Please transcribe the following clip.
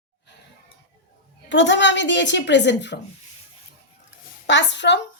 প্রথমে আমি দিয়েছি present form, past form.